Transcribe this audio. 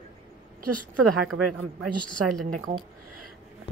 Just for the heck of it, I just decided to nickel.